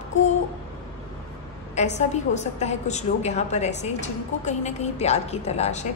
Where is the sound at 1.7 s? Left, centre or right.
Left.